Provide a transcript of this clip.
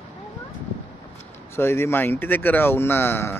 so ఇది మా ఇంటి దగ్గర ఉన్న